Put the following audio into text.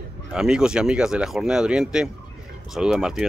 Amigos y amigas de la Jornada de Oriente, los saluda Martín.